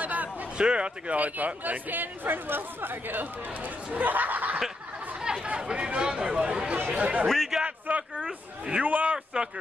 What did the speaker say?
Sure, I'll take a lollipop. Go stand in front of Wells Fargo. What are you doing there, buddy? We got suckers. You are suckers.